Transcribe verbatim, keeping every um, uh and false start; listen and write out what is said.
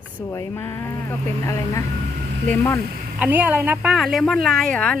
สวยมากก็เป็นอะไรนะ เลมอน อันนี้อะไรนะป้า เลมอนลายเหรอ?